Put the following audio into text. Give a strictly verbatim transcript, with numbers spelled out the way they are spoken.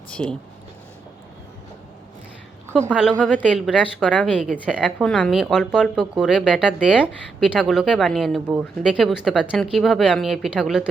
খুব ভালোভাবে তেল ব্রাশ করা হয়ে গেছে। এখন আমি অল্প অল্প করে ব্যাটার দিয়ে পিঠাগুলোকে বানিয়ে নেব। দেখে বুঝতে পারছেন কিভাবে আমি এই পিঠাগুলো।